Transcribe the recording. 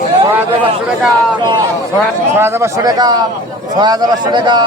6500 টাকা, 6500 টাকা, 6500 টাকা।